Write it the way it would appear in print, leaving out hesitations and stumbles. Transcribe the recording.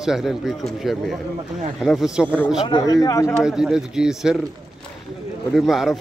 وسهلا بكم جميعا. إحنا في السوق الأسبوعي بمدينة جيسر، واللي ما عرف.